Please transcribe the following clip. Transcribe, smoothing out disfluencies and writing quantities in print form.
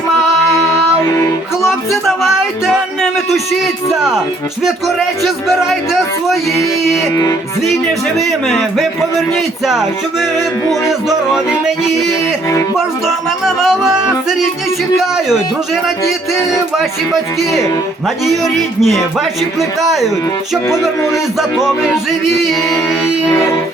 Мав. Хлопці, давайте, не метушіться, швидко речі збирайте свої. З війни живими ви поверніться, щоб ви були здорові мені. Бо ж дома на вас рідні чекають, дружина, діти, ваші батьки, надію рідні ваші плекають, щоб повернулись зато ви живі.